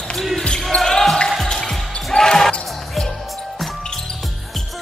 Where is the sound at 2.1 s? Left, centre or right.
Centre.